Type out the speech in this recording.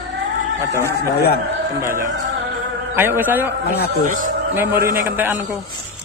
Pada waktu sembahyang. Sembahyang. Ayo wis ayo. 500. Memorine kentekan ku.